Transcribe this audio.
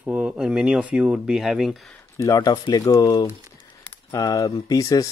And many of you would be having a lot of Lego pieces.